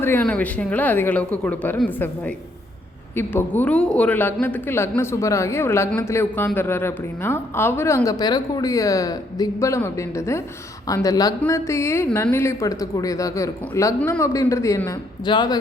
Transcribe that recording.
மாதிரியான விஷயங்களை அதிக அளவுக்கு கொடுப்பார் இந்த செவ்வாய். இப்போ குரு ஒரு லக்னத்துக்கு லக்ன சுபராகி அவர் லக்னத்திலே உட்கார்ந்துடுறாரு அப்படின்னா அவர் அங்கே பெறக்கூடிய திக்பலம் அப்படின்றது அந்த லக்னத்தையே நன்னிலைப்படுத்தக்கூடியதாக இருக்கும். லக்னம் அப்படின்றது என்ன? ஜாதக